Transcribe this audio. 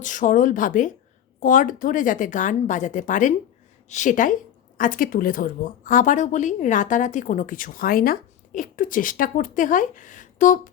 সরলভাবে কর্ড ধরে যাতে গান বাজাতে পারেন সেটাই আজকে তুলে ধরবো। আবারও বলি, রাতারাতি কোনো কিছু হয় না, একটু চেষ্টা করতে হয়। তো।